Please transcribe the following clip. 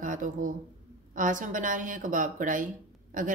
तो हो। आज हम बना रहे हैं कबाब कढ़ाई। अगर